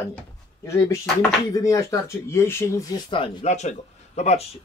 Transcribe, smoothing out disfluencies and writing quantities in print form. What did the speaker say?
Jeżeli byście nie musieli wymieniać tarczy, jej się nic nie stanie. Dlaczego? Zobaczcie.